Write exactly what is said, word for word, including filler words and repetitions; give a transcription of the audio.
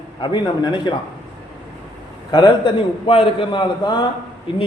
அப்படின்னு நம்ம நினைக்கலாம். கடல் தண்ணி உப்பாக இருக்கிறனால தான் இன்னைக்கு.